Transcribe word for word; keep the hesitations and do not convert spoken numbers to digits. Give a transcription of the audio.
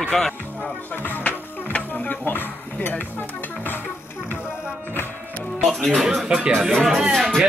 You only get one. Yeah. Fuck yeah, dude. Yeah.